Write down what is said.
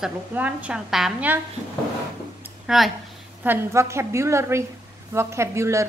Book 1 trang 8 nhá. Rồi, phần vocabulary. Vocabulary.